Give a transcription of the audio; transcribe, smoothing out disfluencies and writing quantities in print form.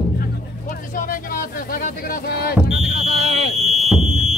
こっち正面行きます。下がってください。下がってください。